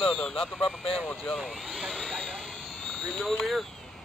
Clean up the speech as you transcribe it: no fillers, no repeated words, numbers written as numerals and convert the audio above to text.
No, not the rubber band ones, the other ones. 3 millimeter?